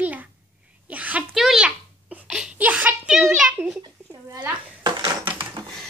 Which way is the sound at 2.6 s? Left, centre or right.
Right.